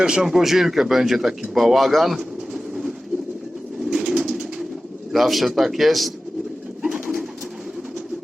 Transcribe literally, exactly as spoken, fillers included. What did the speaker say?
Pierwszą godzinkę będzie taki bałagan. Zawsze tak jest.